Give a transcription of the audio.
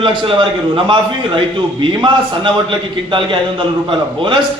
లక్షల వరకు రుణమాఫీ, రైతు బీమా, సన్న వడ్లకి క్వింటాల్కి 500 రూపాయల బోనస్.